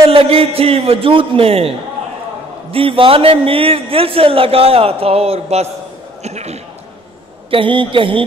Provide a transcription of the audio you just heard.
लगी थी वजूद में, दीवाने मीर दिल से लगाया था और बस। कहीं कहीं।